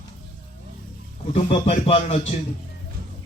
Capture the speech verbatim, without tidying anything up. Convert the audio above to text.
కుటుంబ పరిపాలన వచ్చింది.